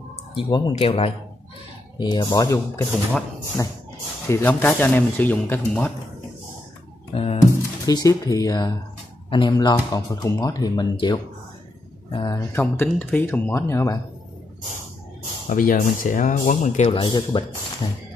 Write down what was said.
Chỉ quấn băng keo lại thì bỏ vô cái thùng mót này. Thì đóng cái cho anh em mình sử dụng cái thùng mót. Phí ship thì anh em lo, còn phần thùng mót thì mình chịu, không tính phí thùng mót nha các bạn. Và bây giờ mình sẽ quấn băng keo lại cho cái bịch này.